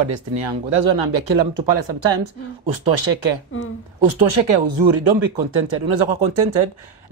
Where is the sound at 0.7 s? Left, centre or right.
Right.